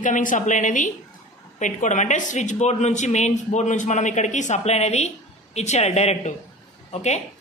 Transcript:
Incoming supply అనేది పెట్టుకోవడం అంటే స్విచ్ బోర్డ్ నుంచి, మెయిన్ బోర్డ్ నుంచి మనం ఇక్కడికి సప్లై అనేది ఇచ్చేయాలి డైరెక్ట్. ఓకే.